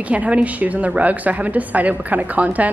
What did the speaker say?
We can't have any shoes on the rug, so I haven't decided what kind of content.